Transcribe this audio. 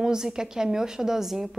Música que é meu xodozinho.